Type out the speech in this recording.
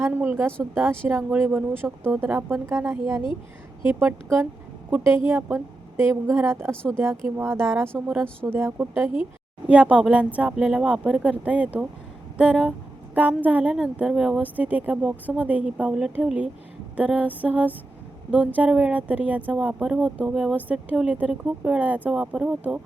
लहान मुलगासुद्धा अशी रांगोळी बनवू शकतो, तर आपण का नाही? आणि हे पटकन कुठेही आपण ते घरात असू द्या किंवा दारासमोर असू द्या, कुठंही या पावलांचा आपल्याला वापर करता येतो. तर काम झाल्यानंतर व्यवस्थित एका बॉक्समध्ये ही पावलं ठेवली तर सहज 2-4 वेळा तरी याचा वापर होतो. व्यवस्थित ठेवली तरी खूप वेळा याचा वापर होतो.